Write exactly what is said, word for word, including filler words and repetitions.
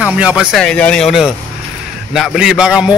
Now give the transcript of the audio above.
Punya pasal je ni owner. Nak beli barang murah.